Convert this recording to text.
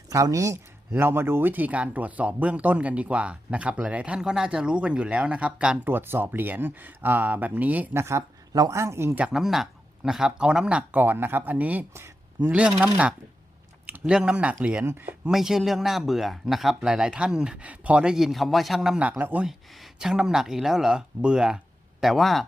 คราวนี้เรามาดูวิธีการตรวจสอบเบื้องต้นกันดีกว่านะครับ หลาย ๆ ท่านก็น่าจะรู้กันอยู่แล้วนะครับ การตรวจสอบเหรียญ แบบนี้นะครับ เราอ้างอิงจากน้ำหนักนะครับ เอาน้ำหนักก่อนนะครับ อันนี้ เรื่องน้ำหนักเหรียญไม่ใช่เรื่องน่าเบื่อนะครับ หลาย ๆ ท่านพอได้ยินคำว่าชั่งน้ำหนักแล้วโอ๊ยชั่งน้ำหนักอีกแล้วเหรอเบื่อ แต่ว่า